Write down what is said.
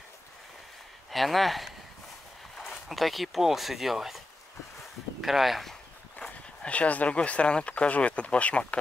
И она вот такие полосы делает краем. А сейчас с другой стороны покажу этот башмак.